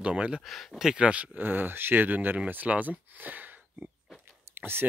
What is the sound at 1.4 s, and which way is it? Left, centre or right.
Speech, right.